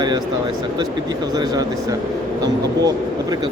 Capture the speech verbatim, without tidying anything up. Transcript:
Аварія сталася, хтось під'їхав заряджатися, там, або, наприклад,